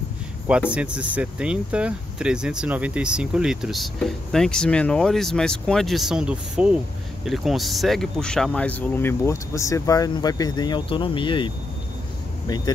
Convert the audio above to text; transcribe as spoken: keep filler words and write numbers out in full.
quatrocentos e setenta, trezentos e noventa e cinco litros. Tanques menores, mas com a adição do F O L, ele consegue puxar mais volume morto, você vai, não vai perder em autonomia aí. Bem interessante.